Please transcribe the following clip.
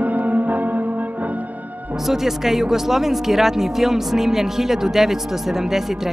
Sutjeska je jugoslovenski ratni film snimljen 1973.